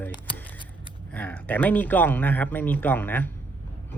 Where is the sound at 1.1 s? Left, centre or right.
Centre.